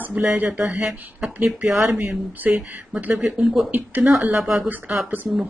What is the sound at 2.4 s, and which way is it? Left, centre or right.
Speech, right.